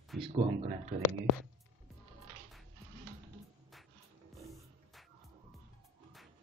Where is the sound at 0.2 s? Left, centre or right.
Right.